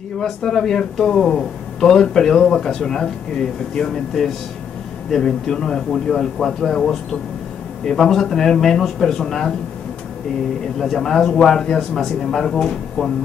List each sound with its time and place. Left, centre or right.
0.2 s speech: centre
10.8 s speech: centre